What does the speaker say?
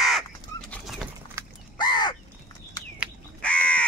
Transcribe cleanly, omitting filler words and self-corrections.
(no speech)